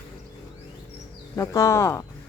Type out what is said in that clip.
แล้วก็